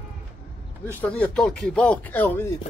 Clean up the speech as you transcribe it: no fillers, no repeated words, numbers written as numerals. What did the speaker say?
Ništa nije toliki bauk, evo vidite.